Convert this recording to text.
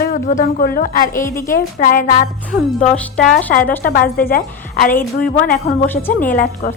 উদ্বোধন করলো। আর এইদিকে প্রায় রাত 10টা 10:30 বাজতে যায়, আর এই দুই বোন এখন বসেছে নেল আর্ট করতে।